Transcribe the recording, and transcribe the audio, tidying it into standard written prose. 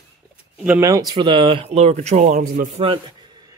The mounts for the lower control arms in the front.